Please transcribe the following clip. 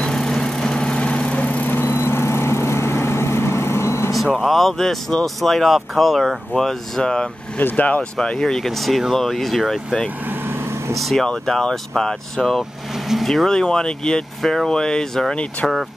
So all this little slight off color was his dollar spot. Here you can see it a little easier, I think. You can see all the dollar spots. So if you really want to get fairways or any turf